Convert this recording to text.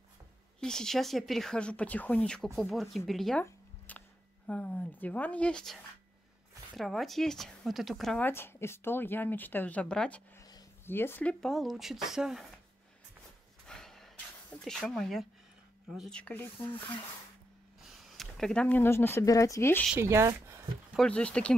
И сейчас я перехожу потихонечку к уборке белья. Диван есть, кровать есть. Вот эту кровать и стол я мечтаю забрать, если получится. Вот еще моя розочка летненькая. Когда мне нужно собирать вещи, я пользуюсь таким